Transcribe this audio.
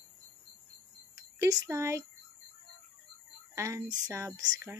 Please like and subscribe.